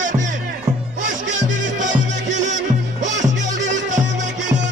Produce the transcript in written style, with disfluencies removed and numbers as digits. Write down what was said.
Hoş geldiniz Sayın Vekilim. Hoş geldiniz Sayın Vekilim.